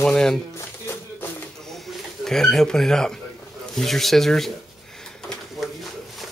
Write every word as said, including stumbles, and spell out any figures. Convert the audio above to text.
One end. Go ahead and open it up. Use your scissors.